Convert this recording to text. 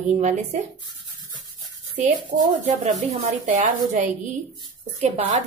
महीन वाले से। सेब को जब रबड़ी हमारी तैयार हो जाएगी उसके बाद।